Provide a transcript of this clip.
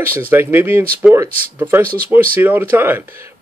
Like maybe in sports, professional sports, see it all the time.